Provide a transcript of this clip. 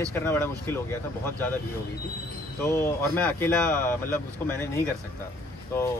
करना बड़ा मुश्किल हो गया था, बहुत ज़्यादा भीड़ हो गई थी तो, और मैं अकेला मतलब उसको मैनेज नहीं कर सकता। तो।